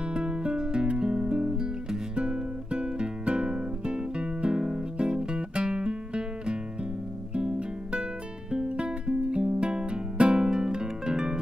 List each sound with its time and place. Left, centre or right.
0.1 s music: centre